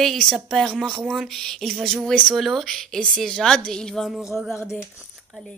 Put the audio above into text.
Il s'appelle Marwan, il va jouer solo et c'est Jade, il va nous regarder. Allez.